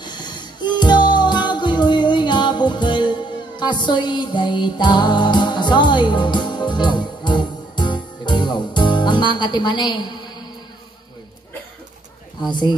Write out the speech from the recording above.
No aguy-uy nga bukel, kasoy dayta. Kasoy. Itlog. Itlog. Mangmang ka ti mani. Ah, sige.